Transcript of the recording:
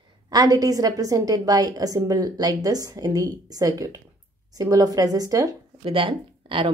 And it is represented by a symbol like this in the circuit. Symbol of resistor with an arrow.